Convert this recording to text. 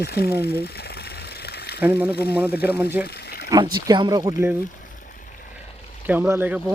ఇస్తుందండి. కానీ మనకు మన దగ్గర మంచి మంచి కెమెరా ఒకటి లేదు. కెమెరా లేకపో.